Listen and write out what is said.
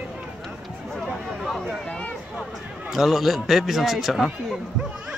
Oh, look, little babies on TikTok now.